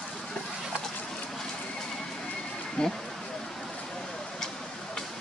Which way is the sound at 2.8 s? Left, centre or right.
Centre.